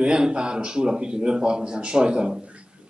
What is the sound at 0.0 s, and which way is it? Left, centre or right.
Speech, right.